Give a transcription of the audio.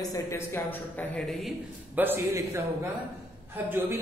Sentence की आवश्यकता है नहीं, बस ये लिखना होगा हम जो भी।